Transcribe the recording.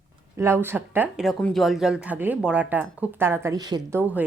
লাউ শাকটা এরকম জল জল থাকলে বড়াটা খুব তাড়াতাড়ি সেদ্ধও হয়ে।